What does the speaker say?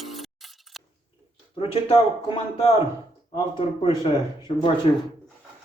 Прочитав коментар, автор пише, що бачив.